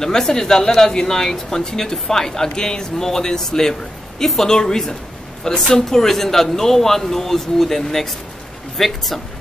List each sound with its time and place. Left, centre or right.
0.0 s speech: centre